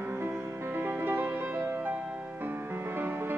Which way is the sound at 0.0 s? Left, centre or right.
Right.